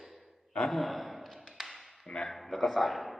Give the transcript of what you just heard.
เห็นไหมแล้วก็ใส่